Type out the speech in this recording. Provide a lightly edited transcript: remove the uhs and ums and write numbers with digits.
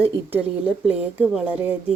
ഇറ്റലിയിൽ പ്ലേഗ് വളരെയധികം.